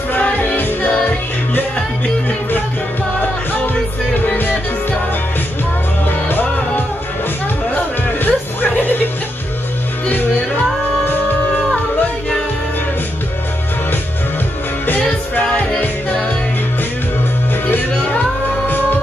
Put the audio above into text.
Friday night. Yeah, I think we broke the law. Always say we never stop. Whoa, this Friday night. Do it all again. This Friday night. Do it all.